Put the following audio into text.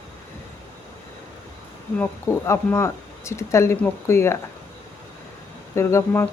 మొక్కు అమ్మ చిట్టి తల్లి మొక్కు ఇక దుర్గమ్మ.